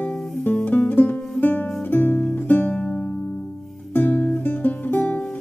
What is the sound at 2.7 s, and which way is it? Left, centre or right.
Music, centre.